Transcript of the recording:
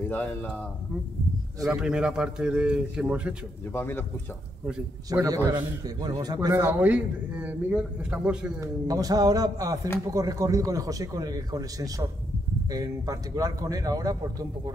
Oirá en la... En la primera parte que hemos hecho. Yo para mí lo he escuchado. Pues sí. Bueno, Se oía pues, claramente. Bueno, vamos a empezar. Bueno, hoy, Miguel, estamos en... Vamos ahora a hacer un poco recorrido con el José, con el sensor. En particular con él ahora, por todo un poco.